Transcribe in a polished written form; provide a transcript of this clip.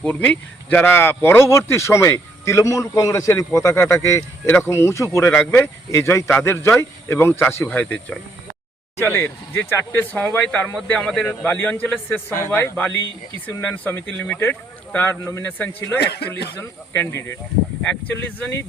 কর্মী যারা পরবর্তী সময়ে তৃণমূল কংগ্রেসের এই পতাকাটাকে এরকম উঁচু করে রাখবে, এ জয় তাদের জয় এবং চাষি ভাইদের জয়। অঞ্চলের যে চারটে সমবায়, তার মধ্যে আমাদের বালি অঞ্চলের শেষ সমবায় বালি কৃষি উন্নয়ন সমিতি লিমিটেড, তার নমিনেশন ছিল 41 জন ক্যান্ডিডেট, 41 জনই।